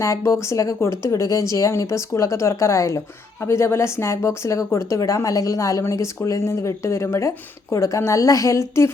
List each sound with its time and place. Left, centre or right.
0.0 s speech: left